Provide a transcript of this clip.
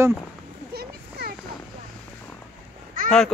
Temiz kartoplar. Park.